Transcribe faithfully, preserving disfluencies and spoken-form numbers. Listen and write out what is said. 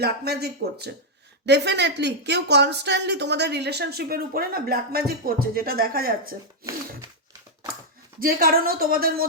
Black magic করছে। Definitely কেউ constantly তোমাদের রিলেশনশিপের উপরে না ব্ল্যাক ম্যাজিক করছে, যেটা দেখা যাচ্ছে, যে কারণেও তোমাদের মধ্যে।